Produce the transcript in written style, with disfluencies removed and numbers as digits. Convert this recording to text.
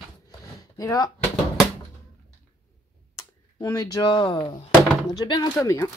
Et là, on a déjà bien entamé. Hein.